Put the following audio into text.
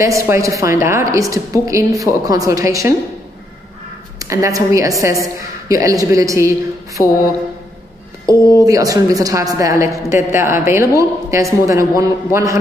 Best way to find out is to book in for a consultation, and that's how we assess your eligibility for all the Australian visa types that are available. There's more than a 100.